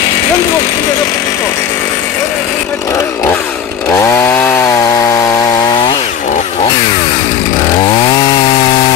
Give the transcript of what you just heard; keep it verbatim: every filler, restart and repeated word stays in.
연기고 싶은 데서.